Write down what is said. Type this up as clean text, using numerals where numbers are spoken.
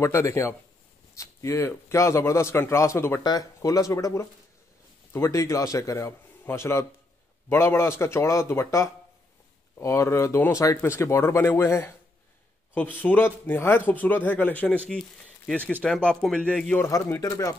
दुपट्टा देखें आप, ये क्या ज़बरदस्त कंट्रास्ट में दुपट्टा है। खोलना इसको बेटा पूरा, दुपट्टे की क्लास चेक करें आप, माशाल्लाह बड़ा बड़ा इसका चौड़ा दुपट्टा और दोनों साइड पे इसके बॉर्डर बने हुए हैं। खूबसूरत, निहायत खूबसूरत है कलेक्शन इसकी। ये इसकी स्टैंप आपको मिल जाएगी और हर मीटर पे आपको।